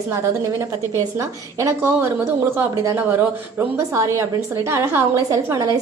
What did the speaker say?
அதாவது நிவினை பற்றி பேசினா எனக்கு கோவம் வரும்போது உங்களுக்கும் அப்படி தானே வரும், ரொம்ப சாரி அப்படின்னு சொல்லிட்டு அழகாக அவங்களே செல்ஃப் அனலைஸ்.